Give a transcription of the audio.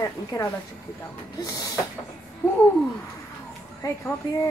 We cannot electrocute that one. Woo. Hey, come up here.